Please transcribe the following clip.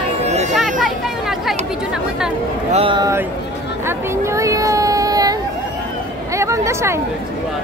Siya, hi kayo na, hi, video na mo ta. Hi. Happy New Year! Ay, abam da siya.